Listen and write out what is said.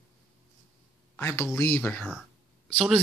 I believe in her. So does